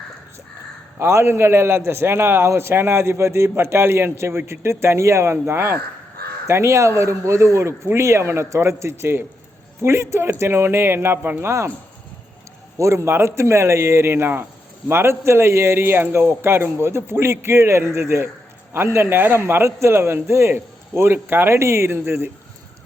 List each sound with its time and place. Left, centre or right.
0.9 s a man's voice: right
12.8 s a man's voice: right